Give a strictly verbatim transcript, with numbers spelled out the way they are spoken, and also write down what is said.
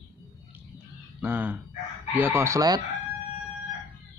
Nah, dia koslet.